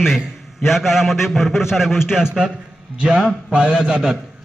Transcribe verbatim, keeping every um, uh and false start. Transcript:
या काळामध्ये भरपूर साऱ्या गोष्टी असतात ज्या पाळल्या जातात.